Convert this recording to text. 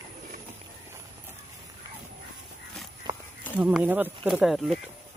നമ്മളിനെ പതുക്കെ ഒരു കയറിലിട്ടു.